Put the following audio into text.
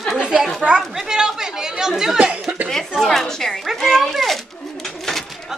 Who's that from? Rip it open, Daniel. Do it. This is from Sherry. Rip it open.